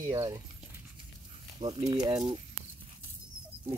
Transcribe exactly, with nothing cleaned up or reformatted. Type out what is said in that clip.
Here, Lodi and.